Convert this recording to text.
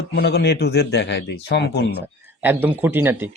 মনে করেন A to Z দেখাই দিই সম্পূর্ণ, একদম খুঁটিনাটি।